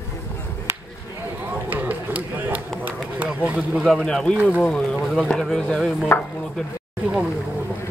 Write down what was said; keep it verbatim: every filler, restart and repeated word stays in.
C'est la fois que tu nous as amené à Brive, bon, heureusement que j'avais réservé mon, mon hôtel.